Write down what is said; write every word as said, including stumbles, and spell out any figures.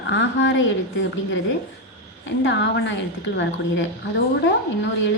ஆகார எழுத்து அப்படிங்கிறது இந்த ஆவணா எழுத்துக்கள் வரக்கூடியது. அதோட இன்னொரு எழுத்து.